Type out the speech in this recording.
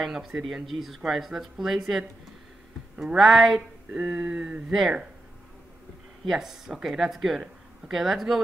Obsidian. Jesus Christ. Let's place it right there. Yes, okay, that's good. Okay, let's go.